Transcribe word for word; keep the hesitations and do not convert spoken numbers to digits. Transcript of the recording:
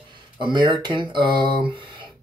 American um,